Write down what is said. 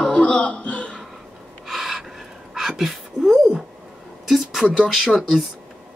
Happy. Ooh, this production is.